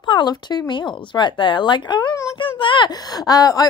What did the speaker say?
Pile of two meals right there. Like, oh, look at that. I